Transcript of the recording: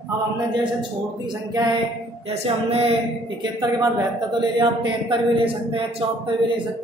अब हमने जैसे छोड़ दी संख्या है, जैसे हमने 71 के बाद 72 तो ले लिया, आप 73 भी ले सकते हैं, 74 भी ले सकते।